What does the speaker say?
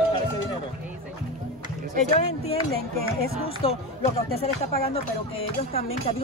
Ellos entienden que es justo lo que a usted se le está pagando, pero que ellos también, que ha habido